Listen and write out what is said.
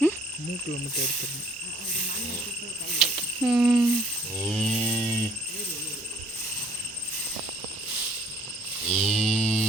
மூக்கில் மட்டும் எடுத்துடணும். ம்.